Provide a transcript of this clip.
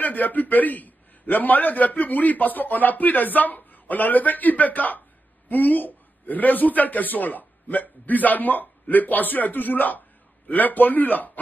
Ne devaient plus périr. Les Maliens ne devaient plus mourir parce qu'on a pris des armes, on a levé IBK pour résoudre cette question-là. Mais bizarrement, l'équation est toujours là. L'inconnu là.